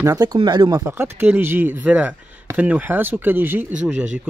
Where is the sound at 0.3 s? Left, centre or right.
Right.